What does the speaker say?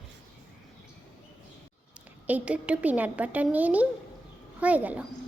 এই তো একটু পিনাট বাটার নিয়ে নিই, হয়ে গেল।